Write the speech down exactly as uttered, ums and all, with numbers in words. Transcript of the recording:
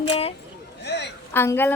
Angalamma.